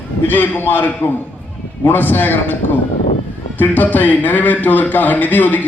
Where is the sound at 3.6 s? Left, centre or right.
Left.